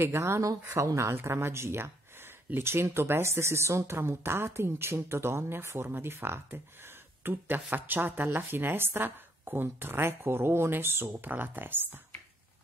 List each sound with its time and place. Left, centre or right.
0.0 s speech: right
0.4 s speech: right